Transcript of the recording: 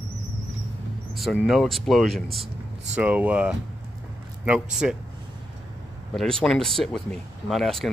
So no explosions. So, nope, sit. But I just want him to sit with me. I'm not asking him.